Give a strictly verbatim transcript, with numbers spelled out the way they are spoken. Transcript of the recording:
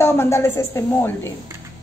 Mandarles este molde.